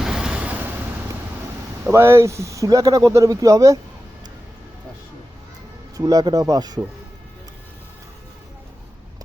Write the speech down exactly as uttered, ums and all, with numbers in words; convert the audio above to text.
ভাই, চুলাকাটা কত করে বিক্রি হবে? চুলাকাটা পাঁচশো।